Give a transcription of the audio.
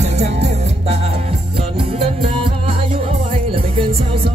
จังเต็มตาหล่อนนั้นนาอายุเอาไว้และไม่เกิน22